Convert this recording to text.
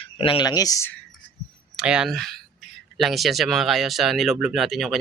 Ng langis. Ayan. Langis yan siya mga kayos. Nilublob natin yung kanyang